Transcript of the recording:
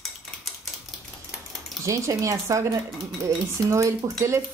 Gente, a minha sogra ensinou ele por telefone.